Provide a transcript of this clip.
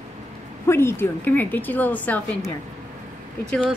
What are you doing? Come here, get your little self in here. Get your little